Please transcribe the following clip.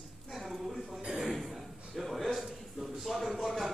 Nehajmo govoriti pa nekaj govoriti, ne. Je pa res, da pri vsakem takem.